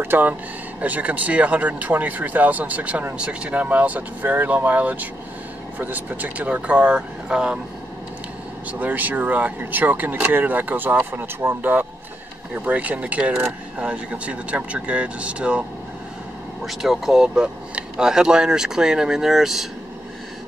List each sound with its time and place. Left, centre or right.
0.0 s speech: right
0.3 s speech: right; by 7.6 s centre
8.7 s speech: right
16.6 s speech: centre